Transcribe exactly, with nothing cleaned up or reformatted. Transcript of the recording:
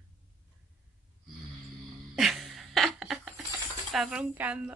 Está roncando.